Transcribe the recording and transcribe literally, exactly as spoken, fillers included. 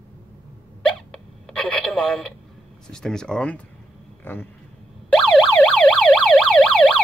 System armed. System is armed. And.